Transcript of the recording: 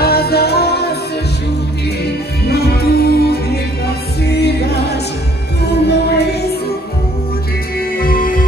Da se šuti, ma tudi pasivaš, tu moji suputi.